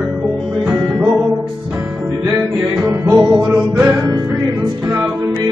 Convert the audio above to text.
Jag kommer inte tillbaks till den jag en gång var och den finns knappt.